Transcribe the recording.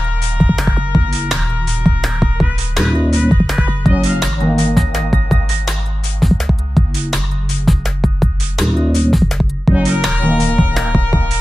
(no speech)